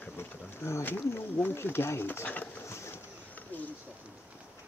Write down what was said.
Oh, you and your wonky gate.